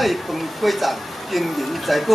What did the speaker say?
饭粿粽，金银财宝。